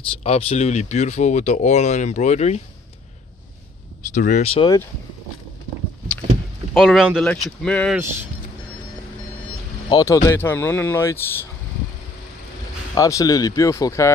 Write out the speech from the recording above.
It's absolutely beautiful with the Auroline embroidery. It's the rear side. All around electric mirrors, auto daytime running lights. Absolutely beautiful car.